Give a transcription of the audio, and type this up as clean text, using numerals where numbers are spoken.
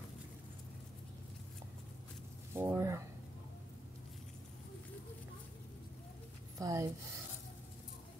4, 5.